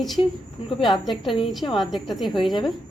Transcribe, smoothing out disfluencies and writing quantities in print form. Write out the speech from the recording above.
নিয়েছি ফুলকপি অর্ধেকটা নিয়েছি, অর্ধেকটাতেই হয়ে যাবে।